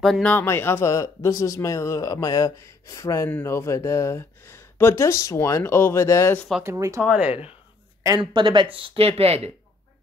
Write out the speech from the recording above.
But not my other. This is my friend over there. But this one over there is fucking retarded. And but a bit stupid.